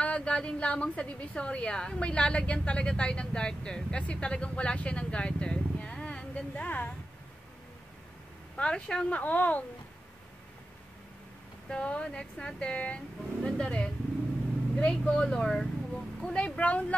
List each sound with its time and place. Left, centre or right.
0.0 s a woman's voice: left
8.5 s speech: centre
9.1 s a woman's voice: left
11.7 s a woman's voice: left
13.4 s speech: centre